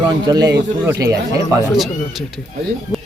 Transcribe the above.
অঞ্চলে পুরোটাই আছে বাগান। আচ্ছা, ঠিক ঠিক।